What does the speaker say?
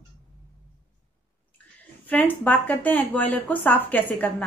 Friends, बात करते हैं एग बॉयलर को साफ कैसे करना।